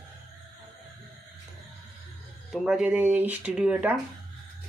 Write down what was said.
তোমরা যদি এই স্টুডিওটা।